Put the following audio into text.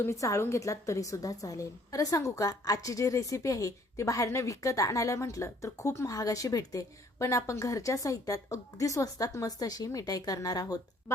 तुम्ही चाळून घेतलात तरी सुद्धा चालेल. खरं सांगू का, आजची जी रेसिपी आहे ती बाहेरनं विकत आणायला म्हटलं तर खूप महाग अशी भेटते, पण आपण घरच्या साहित्यात अगदी स्वस्तात मस्त अशी मिठाई करणार आहोत.